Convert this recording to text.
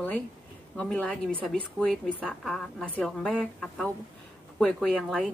Boleh ngemil lagi, bisa biskuit, bisa nasi lembek atau kue-kue yang lain.